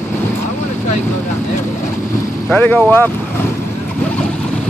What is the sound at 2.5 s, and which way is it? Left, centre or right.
Speech, left.